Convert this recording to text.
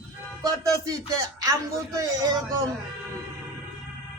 করতেছি তে আমগো তো এরকম।